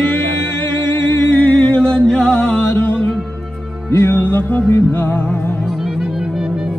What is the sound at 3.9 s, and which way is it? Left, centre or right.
Music, left.